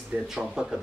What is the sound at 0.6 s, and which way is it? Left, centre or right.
Speech, centre.